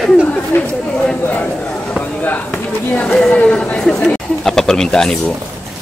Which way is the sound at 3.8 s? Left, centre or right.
Centre.